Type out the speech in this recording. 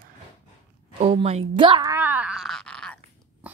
Oh my God.